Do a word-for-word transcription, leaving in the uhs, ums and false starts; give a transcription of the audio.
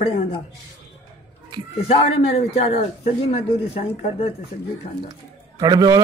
کپڑیاں دا۔ تے سارے میرے وچارا سجی مزدوری سائیں کردا تے سجی کھاندا سی۔ تہاڈے پیو دا۔